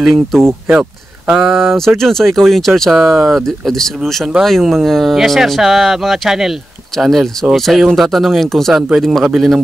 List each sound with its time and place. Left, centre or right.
0.0 s speech: centre
0.7 s speech: centre
2.0 s speech: centre